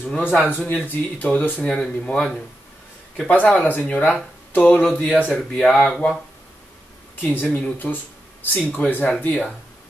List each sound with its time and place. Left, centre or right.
0.0 s a man's voice: centre
1.7 s speech: centre
7.5 s a man's voice: left